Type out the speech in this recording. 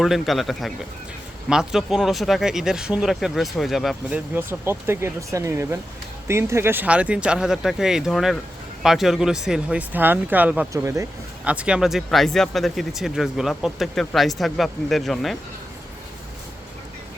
Golden কালারটা থাকবে। মাত্র 1500 টাকায় ঈদের সুন্দর একটা ড্রেস হয়ে যাবে আপনাদের। ভিউয়ার্সরা প্রত্যেকে ড্রেসটা নিয়ে নেবেন। 3 থেকে 3.5, 4 হাজার টাকায় এই ধরনের পার্টিওয়ারগুলো সেল হয় স্থান কাল পাত্র ভেদে। আজকে আমরা যে প্রাইসে আপনাদেরকে দিচ্ছি এই ড্রেসগুলো, প্রত্যেকটার প্রাইস থাকবে আপনাদের জন্য।